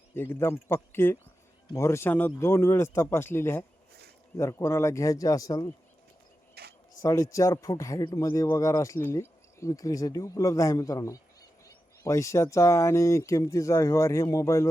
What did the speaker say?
एकदम पक्की भरोशानं दोन वेळेस तपासलेली आहे. जर कोणाला घ्यायचे असेल, 4.5 फूट हाईटमध्ये वगार असलेली विक्रीसाठी उपलब्ध आहे मित्रांनो. पैशाचा आणि किमतीचा व्यवहार हे मोबाईलवर.